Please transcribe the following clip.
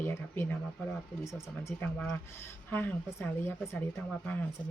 Seyyathāpi nāma balavā puriso sammiñjitaṃ vā bāhaṃ pasāreyya, pasāritaṃ vā bāhaṃ